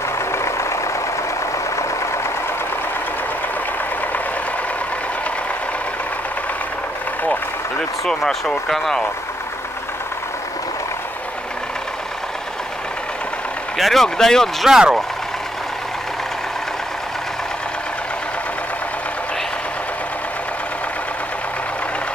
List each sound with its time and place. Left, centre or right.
0.3 s vehicle: left
8.0 s speech: centre
13.7 s speech: centre
14.6 s speech: centre